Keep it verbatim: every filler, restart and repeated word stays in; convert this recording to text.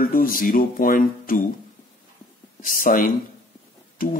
To zero point two sine two.